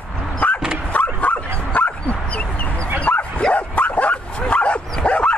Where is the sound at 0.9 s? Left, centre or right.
Left.